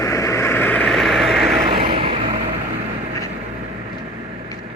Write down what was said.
(no speech)